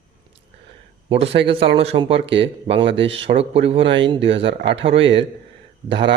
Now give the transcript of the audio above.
motorcycle চালানো সম্পর্কে বাংলাদেশ সড়ক পরিবহন আইন 2018 এর ধারা